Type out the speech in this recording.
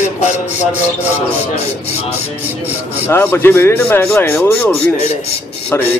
آہ بچے میرے نیں، میں گھلائے نیں، اوہ ہور کی نیں؟ کیہڑے؟ ہرے۔